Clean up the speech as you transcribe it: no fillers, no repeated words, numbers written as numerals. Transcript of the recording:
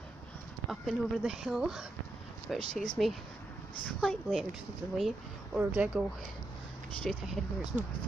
Up and over the hill, which takes me slightly out of the way, or do I go straight ahead where it's north?